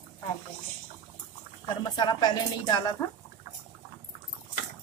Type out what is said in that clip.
डाल देंगे। गरम मसाला पहले नहीं डाला था।